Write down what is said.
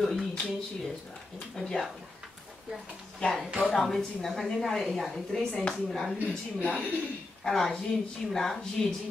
အရည်အချင်းရှိတယ်ဆိုတာမပြဘူးလား။ရတယ်။တောတောင်ပဲကြည့်မလား၊ဖန်ဆင်းထားတဲ့အရာတွေတိရစ္ဆာန်ကြည့်မလား၊လူကြည့်မလား၊ဟလာရင်ကြည့်မလား၊ရေကြည့်။